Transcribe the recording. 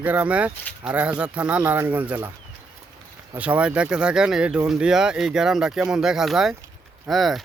গ্রামে, 2500 থানা, নারায়ণগঞ্জ জেলা। সবাই দেখতে থাকেন এই ড্রোন দিয়া এই গ্রামটা কেমন দেখা যায়। হ্যাঁ।